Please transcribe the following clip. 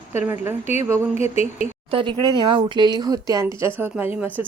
तर म्हटलं TV बघून घेते. तर इकडे रेवा उठलेली होती आणि तिच्यासोबत माझी मस्त.